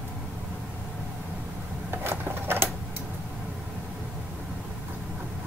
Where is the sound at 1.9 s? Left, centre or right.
Right.